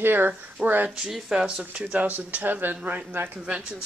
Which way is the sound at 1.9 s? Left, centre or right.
Right.